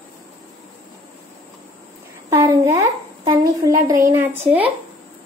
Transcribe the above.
பாருங்க, தண்ணி ஃபுல்லாக ட்ரெயின் ஆச்சு.